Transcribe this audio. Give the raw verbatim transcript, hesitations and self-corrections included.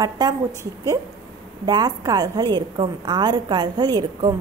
பட்டாம்பூச்சிக்கு days கால்கள் இருக்கும். ஆறு கால்கள் இருக்கும்.